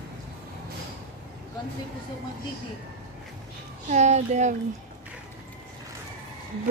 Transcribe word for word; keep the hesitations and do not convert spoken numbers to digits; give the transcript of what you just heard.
Kanti ko sa magdigi. Ah, they have.